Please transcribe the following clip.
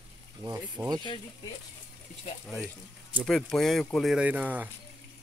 Uma fonte. Aí. Meu Pedro, põe aí o coleiro aí na.